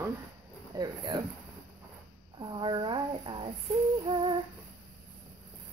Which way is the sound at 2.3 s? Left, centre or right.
Centre.